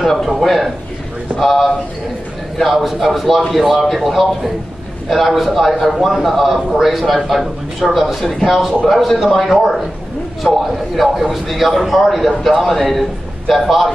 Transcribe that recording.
Enough to win. You know, I was lucky, and a lot of people helped me. And I won a race, and I served on the city council, but I was in the minority. So, you know, it was the other party that dominated that body.